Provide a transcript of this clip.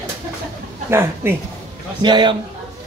Nah, nih mie ayam.